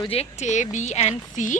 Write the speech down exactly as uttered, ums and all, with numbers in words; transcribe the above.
Project A, B and C.